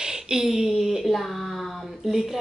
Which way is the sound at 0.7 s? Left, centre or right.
Centre.